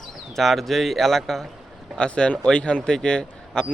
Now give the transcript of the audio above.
যার যেই এলাকা আছেন ওইখান থেকে।